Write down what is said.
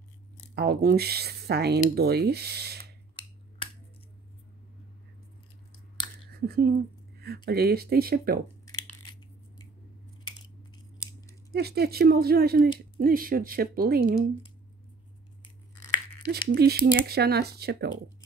Alguns saem dois. Olha, este tem chapéu. Este Hatchimal já nasceu de chapelinho. Mas que bichinho é que já nasce de chapéu?